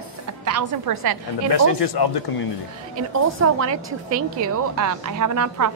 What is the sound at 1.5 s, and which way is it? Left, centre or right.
Speech, left.